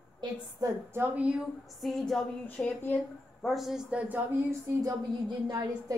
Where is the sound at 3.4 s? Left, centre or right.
Centre.